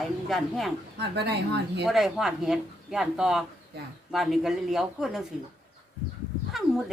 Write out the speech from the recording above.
ย่านแห้ง ฮอดบ่ได้ฮอดเฮ็ด บ่ได้ฮอดเห็ดย่านต่อ จ้ะ บ้านนี้ก็เลยเลี้ยวขึ้นจังซี่ห้างมด